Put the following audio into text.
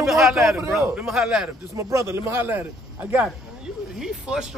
Let me holler at him, bro. Let me holler at him. This is my brother. Let me holler at him. I got it. He frustrated.